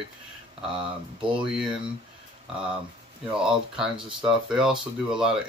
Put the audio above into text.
bullion, you know, all kinds of stuff. They also do a lot of